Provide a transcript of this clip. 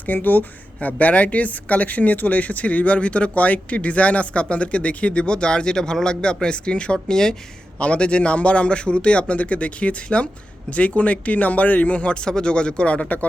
কিন্তু varieties collection নিয়ে চলে এসেছি। রিভার ভিতরে কয়েকটি ডিজাইন আজকে আপনাদেরকে দেখিয়ে দিব। যার যেটা ভালো লাগবে আপনার স্ক্রিনশট নিয়ে আমাদের যে নাম্বার আমরা শুরুতেই আপনাদেরকে দেখিয়েছিলাম, যে কোনো একটি নাম্বারে ইমো হোয়াটসঅ্যাপে যোগাযোগ করে অর্ডারটা।